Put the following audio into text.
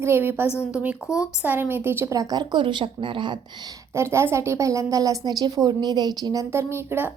ग्रेव्हीपासून तुम्ही खूप सारे मेथीचे प्रकार करू शकणार आहात. तर त्यासाठी पहिल्यांदा लसणाची फोडणी द्यायची. नंतर मी इकडं